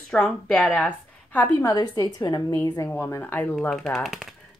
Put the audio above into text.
Strong, badass. Happy Mother's Day to an amazing woman. I love that.